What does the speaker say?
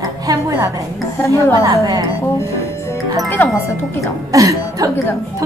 해물라베. 해물라베 먹고 토끼장 갔어요. 토끼장. 토끼장.